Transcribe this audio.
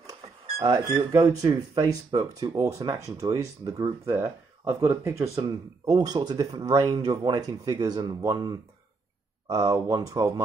If you go to Facebook to Awesome Action Toys, the group there, I've got a picture of some all sorts of different range of 1/18 figures and 1/12.